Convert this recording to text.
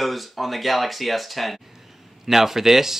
On the Galaxy S10. Now for this,